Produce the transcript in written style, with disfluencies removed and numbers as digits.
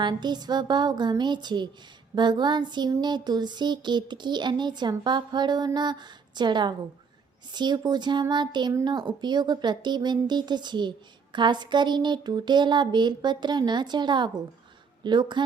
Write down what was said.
શાંતિ સ્વભાવ ગમે છે. ભગવાન શિવને તુલસી, કેતકી અને ચંપા ફળો ન ચડાવો. શિવ પૂજામાં તેમનો ઉપયોગ પ્રતિબંધિત છે. ખાસ કરીને તૂટેલા બેલપત્ર ન ચડાવો. લોખંડ.